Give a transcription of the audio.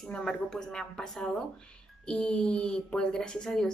Sin embargo, pues me han pasado y pues gracias a Dios.